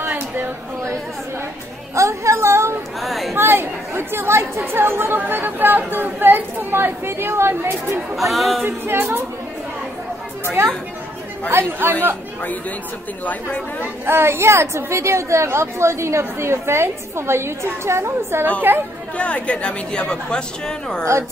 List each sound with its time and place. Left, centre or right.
0.0 s a sound: right
2.0 s a sound: right
3.0 s a sound: centre
3.3 s speech: right
8.2 s speech: centre
8.6 s speech: right
10.6 s a woman's voice: right
11.5 s speech: right
13.2 s speech: left
14.0 s a woman's voice: right
19.1 s speech: left